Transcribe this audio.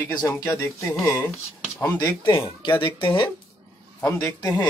तरीके से हम क्या देखते हैं, हम देखते हैं, क्या देखते हैं, हम देखते हैं।